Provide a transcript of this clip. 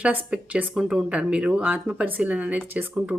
Introspect చేసుకుంటూ ఉంటారు. మీరు ఆత్మ పరిశీలన అనేది చేసుకుంటూ.